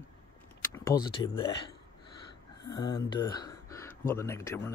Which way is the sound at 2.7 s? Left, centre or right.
Centre.